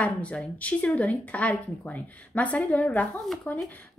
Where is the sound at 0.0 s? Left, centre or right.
Centre.